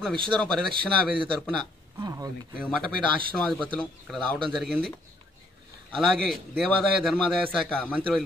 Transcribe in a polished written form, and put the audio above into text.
విశ్వధర్మ పరిరక్షణ వేదిక తరపున మేము మఠపీఠ ఆశ్రమాధిపతులు ఇక్కడ రావడం జరిగింది. అలాగే దేవాదాయ ధర్మాదాయ శాఖ మంత్రివర్యులు.